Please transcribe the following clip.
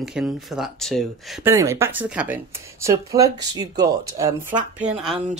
In for that too. But anyway, back to the cabin. So plugs, you've got flat pin and